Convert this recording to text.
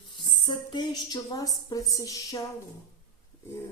Все те, що вас пресищало.